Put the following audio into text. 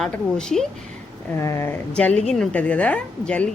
Water పోసి జల్లిగిన్నె ఉంటుంది కదా, జల్లి.